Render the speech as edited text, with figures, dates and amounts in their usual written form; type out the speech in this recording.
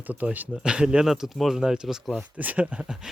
То точно. Лена тут може навіть розкластися.